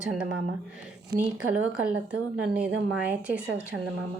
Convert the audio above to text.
చందమామ. నీ కలువ కళ్ళతో నన్ను ఏదో మాయ చేసావు చందమామ.